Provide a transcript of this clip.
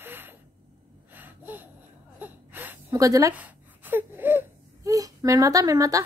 Muka jelek. Ih, main mata, main mata.